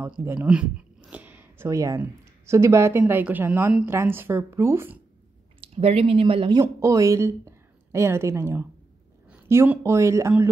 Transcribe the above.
Ganun. So, yan. So, di ba, tinry ko siya. Non-transfer proof. Very minimal lang. Yung oil, ayan o, tingnan nyo. Yung oil, ang